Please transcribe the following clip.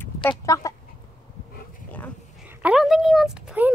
Here, drop it. No. I don't think he wants to play.